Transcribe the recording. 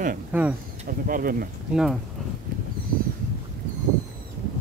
হ্যাঁ, আপনি পারবেন না। না।